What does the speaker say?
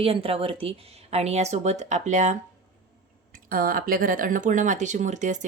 यंत्रावरती आणि यासोबत आपल्या घरात अन्नपूर्णा मातेची मूर्ती असते.